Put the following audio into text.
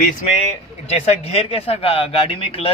इसमें जैसा घेर कैसा गाड़ी में क्लच।